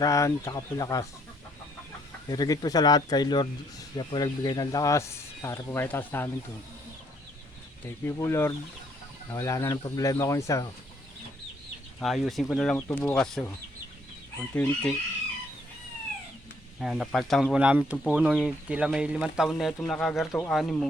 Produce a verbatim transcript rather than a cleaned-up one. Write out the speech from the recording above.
Paraan, tsaka po lakas. Pero higit po sa lahat kay Lord, siya po nagbigay ng lakas para po maitaas namin to. Thank you po, Lord. Nawala na ng problema ko isa. Ayusin ko na lang ito bukas. Oh. Unti-unti. Ayan, napalitan po namin itong puno. Eh, tila may limang taon na itong nakagarto, anim mo.